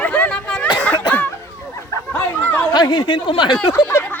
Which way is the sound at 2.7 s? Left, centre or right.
Left.